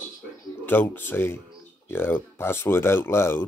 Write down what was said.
Don't say your password out loud.